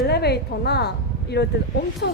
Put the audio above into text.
엘리베이터나 이럴 때 엄청.